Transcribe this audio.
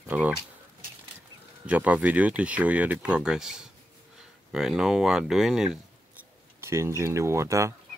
I will drop a video to show you the progress. Right now what I'm doing is changing the water.